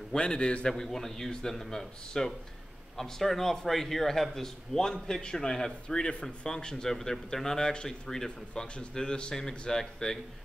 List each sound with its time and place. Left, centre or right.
0.1 s a man's voice: centre
0.7 s a man's voice: centre